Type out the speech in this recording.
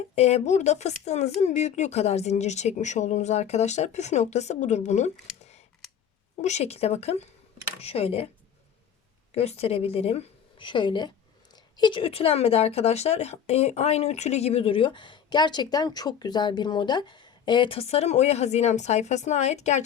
Burada fıstığınızın büyüklüğü kadar zincir çekmiş oldunuz arkadaşlar. Püf noktası budur bunun. Bu şekilde bakın. Şöyle gösterebilirim. Şöyle. Hiç ütülenmedi arkadaşlar. Aynı ütülü gibi duruyor. Gerçekten çok güzel bir model. Tasarım Oya Hazinem sayfasına ait.